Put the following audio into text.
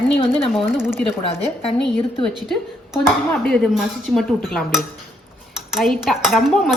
தண்ணி வந்து நம்ம வந்து ஊற்றிடக்கூடாது. தண்ணி இருத்து வச்சுட்டு கொஞ்சமாக அப்படியே இது மசிச்சு மட்டும் விட்டுக்கலாம். அப்படியே லைட்டாக, ரொம்ப.